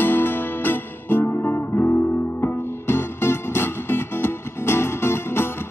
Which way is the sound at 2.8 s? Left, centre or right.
Left.